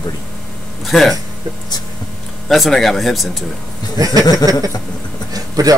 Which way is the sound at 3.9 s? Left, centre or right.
Right.